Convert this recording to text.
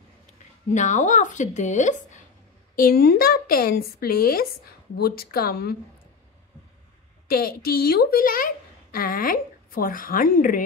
Now after this, in the tens place would come TU will add, and for 100.